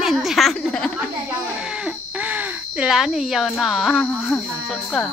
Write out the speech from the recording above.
Niag nrab, tus lab niag yau no.